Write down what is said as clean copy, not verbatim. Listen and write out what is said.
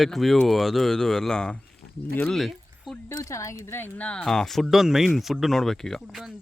View ಅದು ಇದು ಎಲ್ಲ ಎಲ್ಲಿ? ಫುಡ್ ಚೆನ್ನಾಗಿದ್ರೆ ಇನ್ನ. ಹಾಂ, ಫುಡ್ ಒಂದು ಮೈನ್ ಫುಡ್ ನೋಡ್ಬೇಕೀಗ. ಫುಡ್ ಒಂದು.